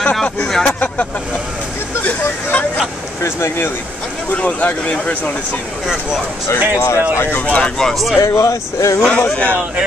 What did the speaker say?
Chris McNeely. Who's the most aggravating person on this team? Eric Watts. Hands down, Eric Watts. Eric Watts. Eric Watts? Eric, who the most down?